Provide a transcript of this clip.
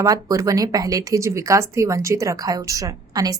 અમદાવાદ પૂર્વને પહેલેથી જ વિકાસથી વંચિત રખાયો છે અને.